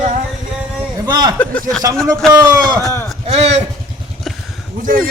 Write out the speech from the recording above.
हे बा, ते सांगू नको. ए, उद्या.